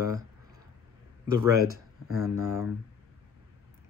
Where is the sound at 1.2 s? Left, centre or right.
Centre.